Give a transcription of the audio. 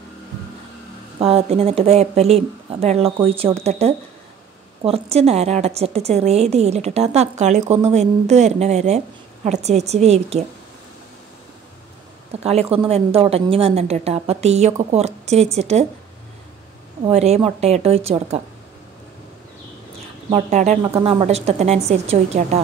പാകത്തിന് എന്നിട്ട് വേപ്പലയും വെള്ളമൊക്കെ ഒഴിച്ച് കൊടുത്തിട്ട് കുറച്ച് നേരം അടച്ചിട്ട് ചെറിയ തീയിലിട്ടിട്ട് ആ തക്കാളിയൊക്കെ ഒന്ന് വെന്ത് വരുന്ന വരെ അടച്ച് വെച്ച് വേവിക്കുക. തക്കാളിയൊക്കെ ഒന്ന് വെന്ത് ഉടഞ്ഞ് വന്നിട്ടുണ്ട് കേട്ടോ. അപ്പോൾ തീയൊക്കെ കുറച്ച് വെച്ചിട്ട് ഒരേ മുട്ടയിട്ട് ഒഴിച്ച് കൊടുക്കാം. മുട്ടയുടെ എണ്ണമൊക്കെ നമ്മുടെ ഇഷ്ടത്തിനനുസരിച്ച് ഒഴിക്കാം കേട്ടോ.